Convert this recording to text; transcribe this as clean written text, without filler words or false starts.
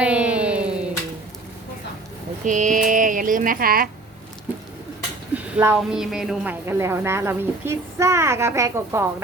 โอเค อย่าลืมนะคะ เรามีเมนูใหม่กันแล้วนะ เรามีพิซซ่ากาแฟกกอก